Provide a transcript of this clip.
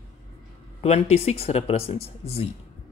26 represents Z.